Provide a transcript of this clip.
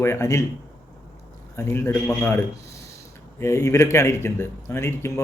അനിൽ നെടുമങ്ങാട്, ഇവരൊക്കെയാണ് ഇരിക്കുന്നത്. അങ്ങനെ ഇരിക്കുമ്പോൾ.